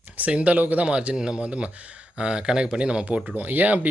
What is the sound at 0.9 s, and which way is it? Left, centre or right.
Speech, right.